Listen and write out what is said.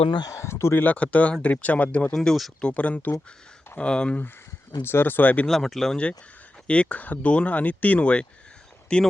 आपण तुरीला खतं ड्रीपच्या माध्यमातून देऊ शकतो, परंतु जर सोयाबीनला म्हटलं म्हणजे 1, 2 आणि 3 वय, 3.